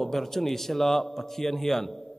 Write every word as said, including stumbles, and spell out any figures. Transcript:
Ber chu ni sela Pathian hian.